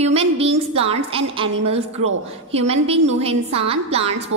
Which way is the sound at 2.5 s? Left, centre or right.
Centre.